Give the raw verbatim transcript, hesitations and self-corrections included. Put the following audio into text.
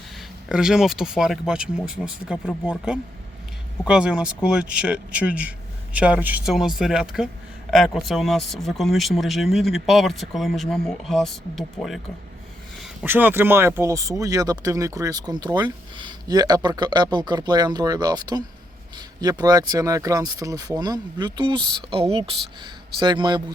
Режим автофар, як бачимо, ось у нас така приборка. Показує у нас, коли charge, це у нас зарядка. Eco — це у нас в економічному режимі їдемо, і Power — це коли ми жмемо газ до поліка. Машина тримає полосу, є адаптивний круїз-контроль, є Apple CarPlay, Android Auto, є проекція на екран з телефона, Bluetooth, A U X, все як має бути.